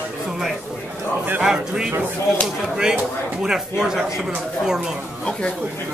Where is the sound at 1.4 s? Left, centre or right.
Centre.